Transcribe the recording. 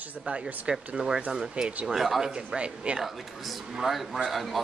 About your script and the words on the page, you wanted to make it right. Yeah. Like when I